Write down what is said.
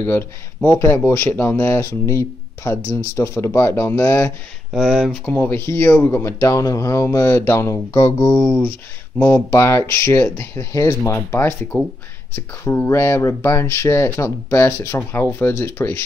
Good. More paintball shit down there, some knee pads and stuff for the bike down there. Come over here, we've got my downhill helmet, downhill goggles, more bike shit. Here's my bicycle. It's a Carrera Banshee. It's not the best, it's from Halfords, it's pretty